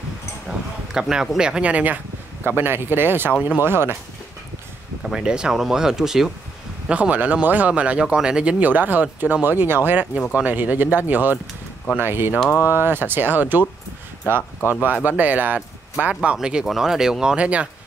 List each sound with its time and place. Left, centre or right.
0.5 s speech: centre
2.4 s speech: right
5.0 s speech: centre
6.9 s speech: centre
14.7 s speech: right